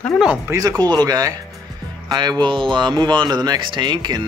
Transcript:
I don't know, but he's a cool little guy. I will move on to the next tank and